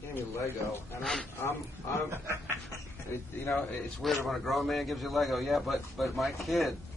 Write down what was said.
Gave me Lego, and you know, it's weird when a grown man gives you Lego, yeah, but my kid.